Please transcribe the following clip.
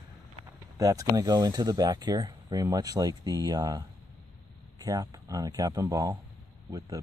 That's going to go into the back here, very much like the cap on a cap and ball with the